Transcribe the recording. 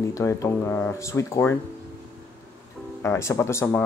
Dito itong sweet corn. Isa pa to sa mga